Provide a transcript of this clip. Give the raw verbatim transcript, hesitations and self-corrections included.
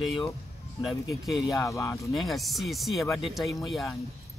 Ndabikeko eri abantu, naye nga si si yebadde time yange.